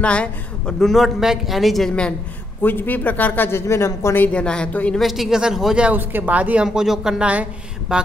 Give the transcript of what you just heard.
है और do not make any judgement, कुछ भी प्रकार का जजमेंट हमको नहीं देना है। तो इन्वेस्टिगेशन हो जाए उसके बाद ही हमको जो करना है।